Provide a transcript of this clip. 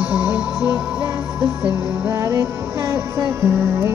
지났어 신발을 항상.